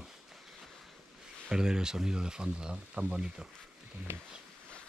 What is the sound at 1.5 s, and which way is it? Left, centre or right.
Speech, centre.